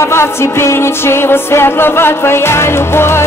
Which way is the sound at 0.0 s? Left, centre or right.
Left.